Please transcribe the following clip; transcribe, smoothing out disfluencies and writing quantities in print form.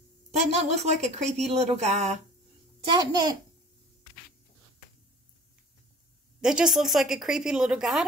Doesn't that look like a creepy little guy? Doesn't it? That just looks like a creepy little guy.